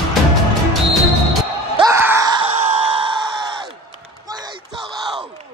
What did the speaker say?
Hey! What are you talking about?